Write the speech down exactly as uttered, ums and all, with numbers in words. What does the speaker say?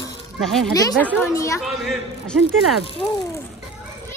دحين حتلبسه عشان تلعب.